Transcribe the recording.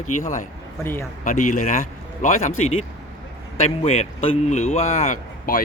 กี้เท่าไหร่ พอดีครับ พอดีเลยนะ134นี่เต็มเวทตึงหรือว่าปล่อย